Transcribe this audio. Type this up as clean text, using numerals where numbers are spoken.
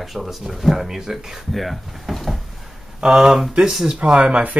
Actually listen to the kind of music. Yeah. This is probably my favorite.